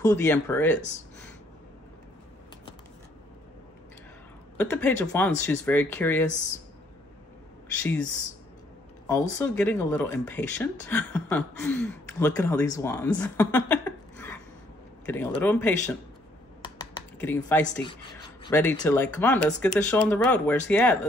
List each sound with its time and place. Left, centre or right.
0.0 s speech: centre
4.6 s speech: centre
7.8 s speech: left
9.4 s speech: centre
17.2 s speech: centre